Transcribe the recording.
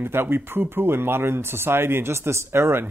That we poo-poo in modern society and just this era in